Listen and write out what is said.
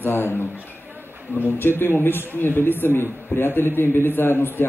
Заедно. Но момчето и момичето не били сами, приятелите им били заедно с тях.